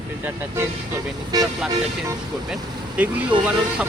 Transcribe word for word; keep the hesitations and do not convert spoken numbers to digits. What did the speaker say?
ফিল্টারটা চেঞ্জ করবেন, spark প্লাগটা change করবেন, এগুলি ওভারঅল সব।